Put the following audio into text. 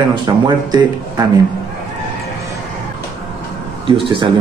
De nuestra muerte. Amén. Dios te salve.